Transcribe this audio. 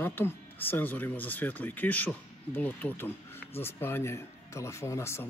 Senzorima za svjetlo i kišu, Bluetoothom za spajanje telefona sa